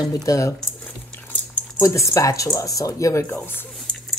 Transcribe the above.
With the spatula. So here it goes.